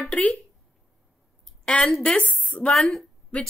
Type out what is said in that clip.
Artery, and this one which